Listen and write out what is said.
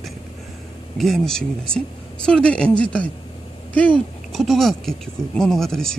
ゲーム主義だし、それで演じたいっていうことが結局物語主義。